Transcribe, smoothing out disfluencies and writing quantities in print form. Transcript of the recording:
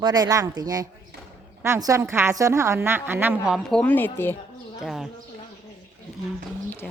บ่ได้ล้างติไง ล้างส่วนขาส่วนเฮาเอานะอันน้ำหอมพรมนี่ติจ้า จ้า